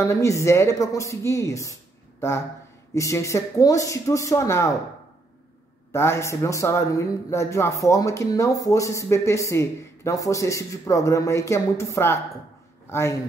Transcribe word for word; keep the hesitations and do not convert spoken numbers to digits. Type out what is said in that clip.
Na miséria para conseguir isso, tá? Isso tinha que ser constitucional, tá? Receber um salário mínimo de uma forma que não fosse esse B P C, que não fosse esse tipo de programa aí que é muito fraco ainda.